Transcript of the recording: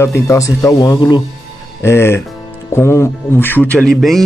Tentar acertar o ângulo com um chute ali bem.